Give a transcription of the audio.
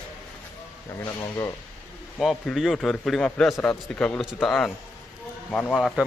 Yang minat monggo. Mobilio 2015 130 jutaan. Manual ada,